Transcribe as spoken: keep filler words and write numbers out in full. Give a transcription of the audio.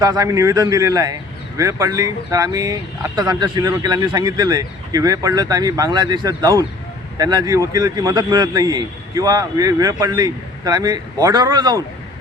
आज आम्ही निवेदन दिलेलं आहे. वेळ पडली तर आम्ही आत्ताच आमच्या सिनियर वकिलांनी सांगितलेलं आहे की वेळ पडलं तर आम्ही बांगलादेशात जाऊन त्यांना जी वकिलाची मदत मिळत नाही आहे किंवा वेळ वेळ पडली तर आम्ही बॉर्डरवर जाऊन.